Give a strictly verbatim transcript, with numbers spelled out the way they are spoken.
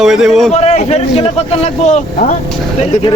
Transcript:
হয়ে দেবো। পরে ফেরত গেলে কত লাগবো? হ্যাঁ।